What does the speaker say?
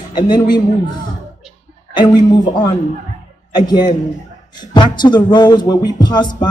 And then we move, and we move on again, back to the roads where we pass by.